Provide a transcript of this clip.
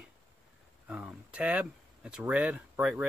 tab. It's red, bright red.